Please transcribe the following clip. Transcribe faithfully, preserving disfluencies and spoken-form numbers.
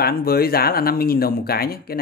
Bán với giá là năm mươi nghìn đồng một cái nhé. Cái này.